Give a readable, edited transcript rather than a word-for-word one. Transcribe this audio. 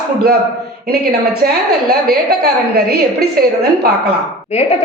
Food hub. இன்னைக்கு நம்ம சேனல்ல வேட்டைக்காரன் கறி எப்படி செய்யறதுன்னு பார்க்கலாம்.